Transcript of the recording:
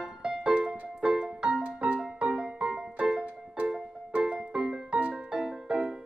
(no speech)